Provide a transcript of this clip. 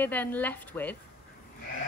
We're then left with.